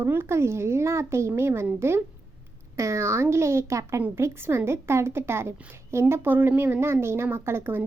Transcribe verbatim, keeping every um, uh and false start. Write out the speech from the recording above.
பொருட்கள் எல்லாத்தையுமே வந்து ஆங்கிலேய கேப்டன் பிரிக்ஸ் வந்து தடுத்துட்டார். எந்த பொருளுமே வந்து அந்த இன மக்களுக்கு வந்து.